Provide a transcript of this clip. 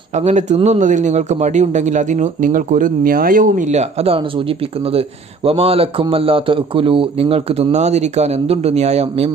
അങ്ങനെ തിന്നുന്നതിൽ നിങ്ങൾക്ക് മടിയുണ്ടെങ്കിൽ അതിനു നിങ്ങൾക്കൊരു ന്യായവുമില്ല. അതാണ് സൂചിപ്പിക്കുന്നത്. വമാലക്കും അല്ലാ തഅകുലു, നിങ്ങൾക്ക് തിന്നാതിരിക്കാൻ എന്തുണ്ട് ന്യായം?